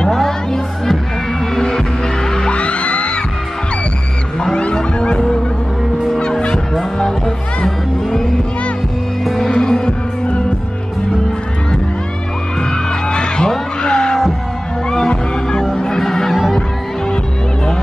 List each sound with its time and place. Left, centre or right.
0.0 s music: centre
2.3 s music: left
4.6 s music: left
6.1 s fowl: left
7.0 s music: centre
9.5 s music: centre
13.1 s music: left
15.7 s music: left
16.0 s music: centre